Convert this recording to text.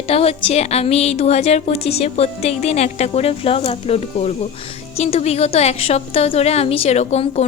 এটা হচ্ছে আমি এই 2025-এ প্রত্যেক দিন একটা করে ভ্লগ আপলোড করব। কিন্তু বিগত এক সপ্তাহ ধরে আমি সেরকম কোনো